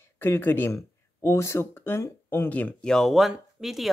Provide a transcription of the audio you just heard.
글그림 오숙은 옮김 여원 미디어.